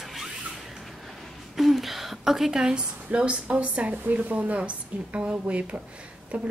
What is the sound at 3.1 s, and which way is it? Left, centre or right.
A woman's voice, right.